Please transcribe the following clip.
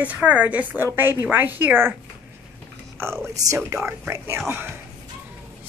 It's her, this little baby right here. Oh, it's so dark right now.